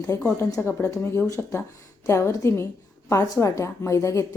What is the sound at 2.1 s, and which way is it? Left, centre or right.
A woman's voice, left.